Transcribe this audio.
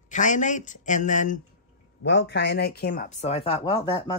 Kyanite, and then, well, kyanite came up. So I thought, well, that must